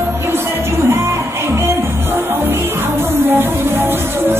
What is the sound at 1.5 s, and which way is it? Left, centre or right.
Music, right.